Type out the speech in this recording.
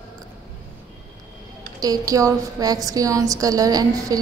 Take your wax crayons color and fill.